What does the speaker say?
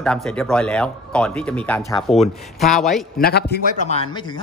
ดำเสร็จเรียบร้อยแล้ว ก่อนที่จะมีการฉาบปูน ทาไว้นะครับทิ้งไว้ประมาณไม่ถึง